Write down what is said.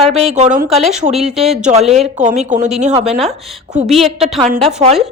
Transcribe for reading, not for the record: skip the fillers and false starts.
পারবে এই গরমকালে শরীরতে জলের কমই কোনোদিনই হবে না। খুবই একটা ঠান্ডা ফল।